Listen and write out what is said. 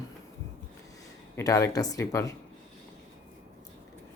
এটা আরেকটা স্লিপার।